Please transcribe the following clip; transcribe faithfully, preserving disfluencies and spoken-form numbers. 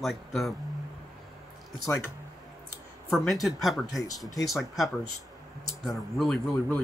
Like the, it's like fermented pepper taste. It tastes like peppers that are really, really, really